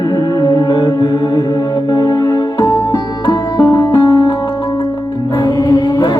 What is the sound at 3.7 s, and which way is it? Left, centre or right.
Music, left.